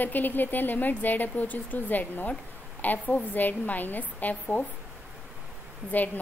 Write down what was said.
करके लिख लेते हैं, limit z approaches to z naught f of z minus f of z।